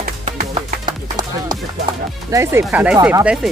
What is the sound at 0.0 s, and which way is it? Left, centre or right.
Music, right.